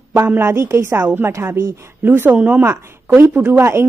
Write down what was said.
ပါမလာသည့်ကိစ္စကိုမှတ်ထားပြီးလူစုံတော့မှကိုကြီးပူတူကအိမ်။